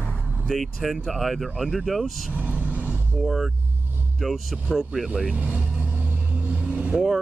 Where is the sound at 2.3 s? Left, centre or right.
Right.